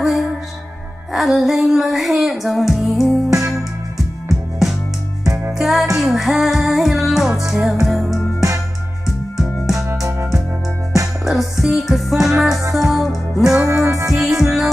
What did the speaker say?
Wish I'd laid my hands on you. Got you high in a motel room. A little secret for my soul. No one sees, no.